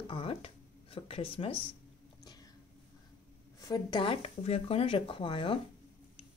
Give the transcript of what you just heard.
Art for Christmas. For that, we are going to require